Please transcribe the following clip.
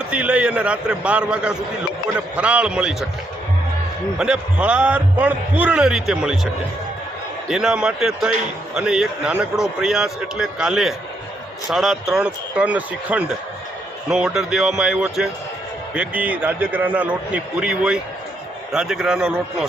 થી લઈ અને રાત્રે 12 વાગ્યા સુધી લોકોને ફરાળ મળી શકે અને ફળાર પણ પૂર્ણ રીતે મળી શકે, એના માટે થઈ અને એક નાનકડો પ્રયાસ એટલે કાલે 3.5 ટન શ્રીખંડનો ઓર્ડર દેવામાં આવ્યો છે. ભેગી રાજગરાના લોટની પૂરી હોય, રાજગરાના લોટનો.